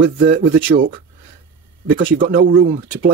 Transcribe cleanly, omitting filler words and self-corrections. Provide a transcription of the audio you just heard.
With the choke, because you've got no room to play.